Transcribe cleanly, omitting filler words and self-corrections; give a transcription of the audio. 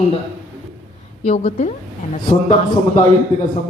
യോഗത്തിൽ NSS സ്വന്തം സമുദായത്തിനെ.